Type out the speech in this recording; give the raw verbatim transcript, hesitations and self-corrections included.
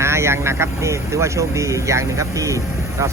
อย่างหนักครับนี่ถือว่าโชคดีอีกอย่างหนึ่งครับที่เรา